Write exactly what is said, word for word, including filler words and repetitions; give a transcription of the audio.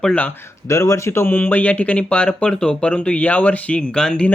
पडला. दरवर्षी तो मुंबई या ठिकाणी पार पडतो, परंतु यावर्षी गांधीनगर.